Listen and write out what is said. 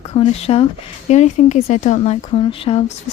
Corner shelf. The only thing is I don't like corner shelves for